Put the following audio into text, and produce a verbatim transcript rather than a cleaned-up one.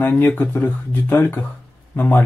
На некоторых детальках, на маленьких.